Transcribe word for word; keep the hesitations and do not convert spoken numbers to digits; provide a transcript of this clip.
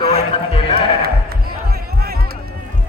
โดยชัดเจนเลยนะครับ